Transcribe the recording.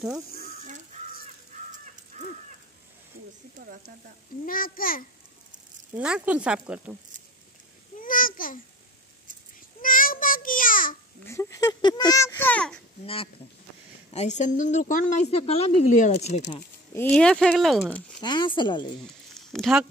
तो कुर्सी पर रखा था। नाक। नाक कौन साफ कर तू? नाक। नाक बकिया। नाक। नाक। ऐसन दुंदुर कौन में ऐसे कला बिगली रछ लेखा। इहे फेंकलौ है। कहाँ से लले है? ढक।